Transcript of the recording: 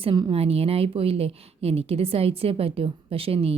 അനിയനായി പോയില്ലേ, എനിക്കിത് സഹിച്ചേ പറ്റൂ. പക്ഷേ നീ.